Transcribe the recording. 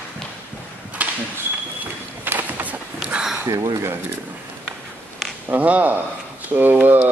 Thanks. Okay, what do we got here? So,